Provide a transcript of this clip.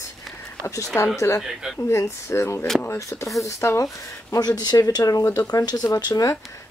A przeczytałam tyle, więc mówię, no jeszcze trochę zostało. Może dzisiaj wieczorem go dokończę, zobaczymy.